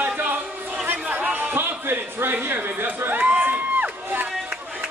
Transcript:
Confidence right here, baby. That's what I like to see.